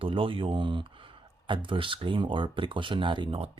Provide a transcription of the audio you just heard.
Yung adverse claim or precautionary notice.